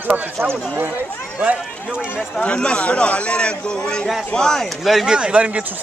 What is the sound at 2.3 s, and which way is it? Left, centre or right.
Speech, centre.